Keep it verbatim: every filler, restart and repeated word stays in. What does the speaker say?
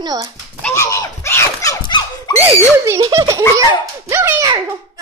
Noah. You're using it here? No hanger.